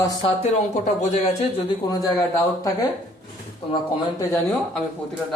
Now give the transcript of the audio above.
সাতের অঙ্কটা বোঝা গেছে। যদি কোনো জায়গায় ডাউট থাকে, তোমরা কমেন্টে জানিও, আমি প্রতিটা।